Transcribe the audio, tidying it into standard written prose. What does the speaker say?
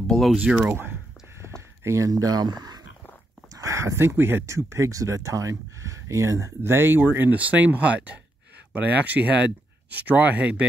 Below zero. And I think we had two pigs at that time, and they were in the same hut, but I actually had straw hay.